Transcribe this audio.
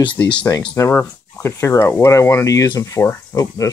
Use these things. Never could figure out what I wanted to use them for. Oh, there's